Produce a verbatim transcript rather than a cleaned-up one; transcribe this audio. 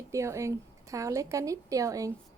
เดียวเอง เท้าเล็กก็นิดเดียวเอง